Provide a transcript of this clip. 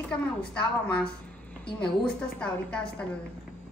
Me gustaba más y me gusta hasta ahorita, hasta el...